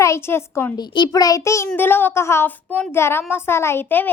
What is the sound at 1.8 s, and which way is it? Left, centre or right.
Speech, left.